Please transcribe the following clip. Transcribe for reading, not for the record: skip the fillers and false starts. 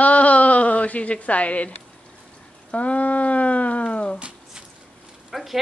Oh, she's excited. Oh. Okay.